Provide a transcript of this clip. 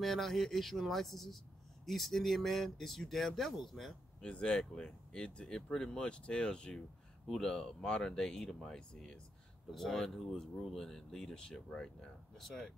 Man out here issuing licenses, East Indian man, it's you damn devils, man. Exactly. It pretty much tells you who the modern day Edomites is. The one who is ruling in leadership right now. That's right.